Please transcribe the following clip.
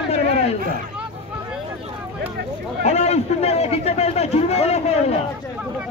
Бар айылда. Ана үстүндө экинчи этажда жүрбөй эле койгула.